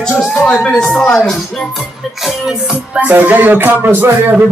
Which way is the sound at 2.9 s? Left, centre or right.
Right.